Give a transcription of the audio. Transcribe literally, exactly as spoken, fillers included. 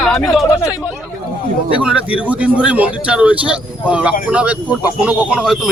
আমি তো অবশ্যই বলছি। দেখুন, এটা দীর্ঘদিন ধরেই মন্দিরটা রয়েছে, আহ, রক্ষণাবেক্ষণ কখনো কখনো হয়তো।